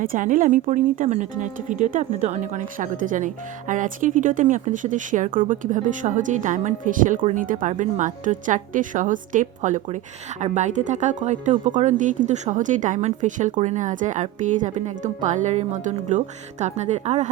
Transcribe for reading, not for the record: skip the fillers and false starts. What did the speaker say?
Channel, আমি পরিণীতা। আমার নতুন একটা ভিডিওতে আপনাদের অনেক অনেক স্বাগত জানাই। আর আজকের ভিডিওতে আমি আপনাদের সাথে শেয়ার করব কিভাবে সহজেই ডায়মন্ড ফেশিয়াল করে নিতে পারবেন মাত্র 4টে সহজ স্টেপ ফলো করে। আর বাড়িতে থাকা কয়েকটা উপকরণ দিয়ে কিন্তু সহজেই ডায়মন্ড ফেশিয়াল করে নেওয়া যায় আর পেয়ে যাবেন একদম পার্লারের মতন গ্লো। তো আপনাদের আর